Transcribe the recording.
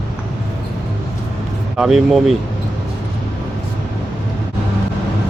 Tamim mummy.